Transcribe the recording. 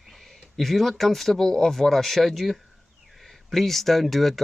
If you're not comfortable of what I showed you, please don't do it.